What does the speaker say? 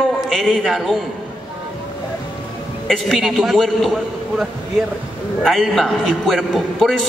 Heredaron espíritu muerto, alma y cuerpo. Por eso.